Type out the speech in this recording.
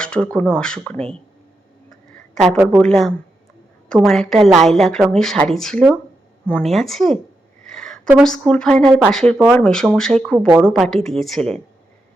কষ্টর কোনো অসুখ নেই। তারপর বললাম, তোমার একটা লাইলাক রঙের শাড়ি ছিল, মনে আছে? তোমার স্কুল ফাইনাল পাশের পর মেসোমশাই খুব বড় পার্টি দিয়েছিলেন।